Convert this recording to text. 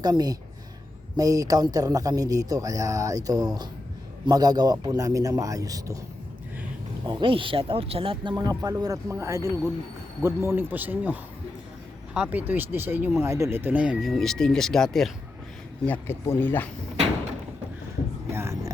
Kami, may counter na kami dito, kaya ito magagawa po namin na maayos to. Okay, shout out sa lahat ng mga follower at mga idol. Good morning po sa inyo. Happy Tuesday sa inyo, mga idol. Ito na yun, yung stainless gutter. Inyakit po nila. Yan.